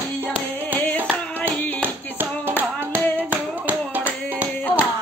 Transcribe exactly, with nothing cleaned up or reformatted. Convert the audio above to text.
वे ताई किसो वाले जोड़े।